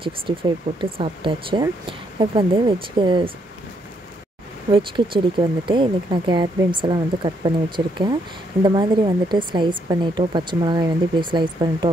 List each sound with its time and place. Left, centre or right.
0.0 s speech: right
4.7 s speech: right